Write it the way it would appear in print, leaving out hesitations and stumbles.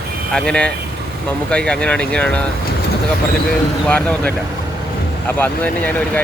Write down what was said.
അങ്ങനെ മമ്മൂക്കായ്ക്ക് അങ്ങനെയാണ് ഇങ്ങനെയാണ് എന്നൊക്കെ പറഞ്ഞിട്ട് വാർത്ത വന്നല്ല. അപ്പോൾ അന്ന് തന്നെ ഞാനൊരു കാര്യം.